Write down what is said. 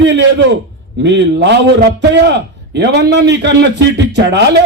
లేదు. మీ లావు రత్తయ్య ఏమన్నా నీకన్నా సీట్ ఇచ్చాడా?